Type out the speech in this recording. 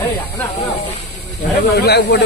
నాకు.